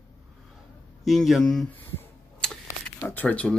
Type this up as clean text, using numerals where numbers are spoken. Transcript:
Yin Yang. I try to.